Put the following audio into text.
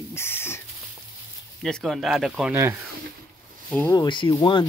Just go on the other corner. Oh, see one.